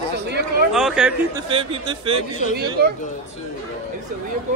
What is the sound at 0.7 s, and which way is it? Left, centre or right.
Speech, centre.